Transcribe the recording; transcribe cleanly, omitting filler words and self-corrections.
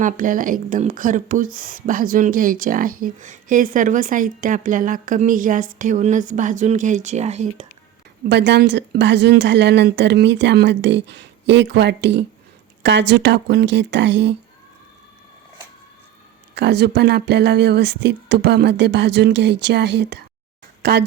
आपल्याला एकदम खरपूस भाजून घ्यायचे आहेत. हे सर्व साहित्य आपल्याला कमी गॅस ठेवूनच भाजून घ्यायचे आहेत. बदाम भाजून झाल्यानंतर मी त्यामध्ये एक वाटी काजू टाकून घेत आहे. काजू पण आपल्याला व्यवस्थित तुपामध्ये भाजून घ्यायचे आहेत. काजू.